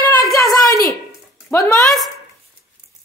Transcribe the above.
রাখছে আসা হয়নি বদমাস।